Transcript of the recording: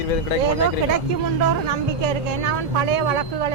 ஏதோ கிடைக்கும்ன்ற ஒரு நம்பிக்கை இருக்கு. ஏன்னா அவன் பழைய வழக்குகள்.